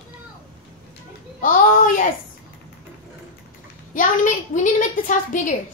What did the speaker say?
Oh, yes. Yeah, we need to make this house bigger.